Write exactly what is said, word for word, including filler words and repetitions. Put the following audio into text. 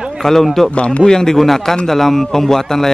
Kalau untuk bambu yang digunakan dalam pembuatan layang